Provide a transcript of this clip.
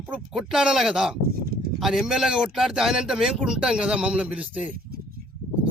ఇప్పుడు కొట్లాడాలి కదా, ఆయన ఎమ్మెల్యేగా కొట్లాడితే ఆయన అంటే మేము కూడా ఉంటాం కదా మమ్మల్ని పిలిస్తే.